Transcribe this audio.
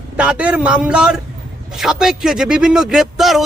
তাদের মামলার সাপেক্ষে যে বিভিন্ন গ্রেপ্তার।